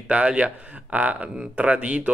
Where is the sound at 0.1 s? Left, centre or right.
Right.